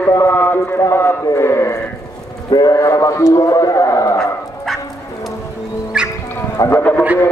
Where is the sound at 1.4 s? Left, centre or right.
Left.